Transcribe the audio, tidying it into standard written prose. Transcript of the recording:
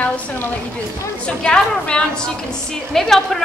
Allison, I'm gonna let you do this. So gather around so you can see. Maybe I'll put it.